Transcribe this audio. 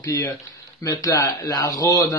Puis mettre la rat.